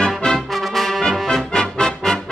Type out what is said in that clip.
(no speech)